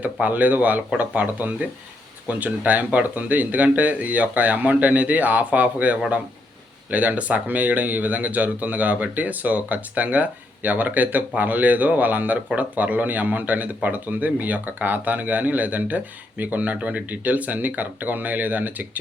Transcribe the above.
పడలేదు వాళ్ళకు కూడా పడుతుంది, కొంచెం టైం పడుతుంది. ఎందుకంటే ఈ యొక్క అమౌంట్ అనేది హాఫ్ హాఫ్గా ఇవ్వడం లేదంటే సగం వేయడం ఈ విధంగా జరుగుతుంది కాబట్టి సో ఖచ్చితంగా ఎవరికైతే పడలేదో వాళ్ళందరికీ కూడా త్వరలోని అమౌంట్ అనేది పడుతుంది. మీ యొక్క ఖాతాను కానీ లేదంటే మీకు ఉన్నటువంటి డీటెయిల్స్ అన్నీ కరెక్ట్గా ఉన్నాయా లేదా అని చెక్.